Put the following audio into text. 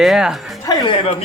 ใช่เลยแบบ